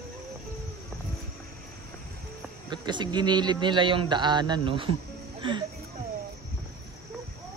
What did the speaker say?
Ba't kasi ginilid nila yung daanan, no?